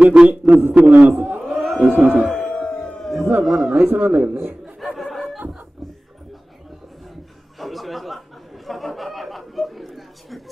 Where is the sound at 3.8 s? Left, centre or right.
Right.